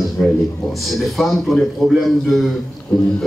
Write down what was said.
Is really important. C'est des femmes qui ont des problèmes de